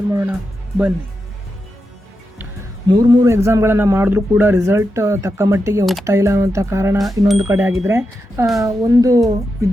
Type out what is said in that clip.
ಮಾಡೋಣ ಬನ್ನಿ. ಮೂರು ಮೂರು ಎಕ್ಸಾಮ್ಗಳನ್ನು ಮಾಡಿದ್ರೂ ಕೂಡ ರಿಸಲ್ಟ್ ತಕ್ಕ ಮಟ್ಟಿಗೆ ಹೋಗ್ತಾ ಇಲ್ಲ ಅನ್ನುವಂಥ ಕಾರಣ ಇನ್ನೊಂದು ಕಡೆ ಆಗಿದ್ದರೆ, ಒಂದು.